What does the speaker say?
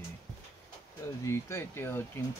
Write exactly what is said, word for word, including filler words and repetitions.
就是对著真。